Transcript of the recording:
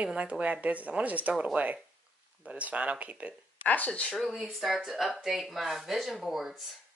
Even like the way I did this. I want to just throw it away, but it's fine. I'll keep it. I should truly start to update my vision boards.